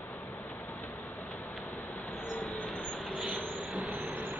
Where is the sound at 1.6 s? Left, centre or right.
Left.